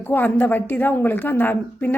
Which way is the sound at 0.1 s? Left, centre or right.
Left.